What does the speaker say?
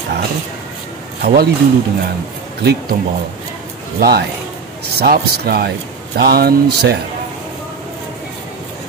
Awali dulu dengan klik tombol like, subscribe, dan share.